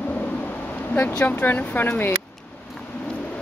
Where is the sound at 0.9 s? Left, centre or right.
Left.